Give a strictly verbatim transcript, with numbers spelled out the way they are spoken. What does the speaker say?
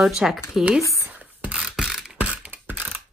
Check piece.